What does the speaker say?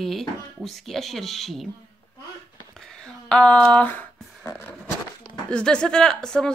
Úzký a širší. A zde se teda samozřejmě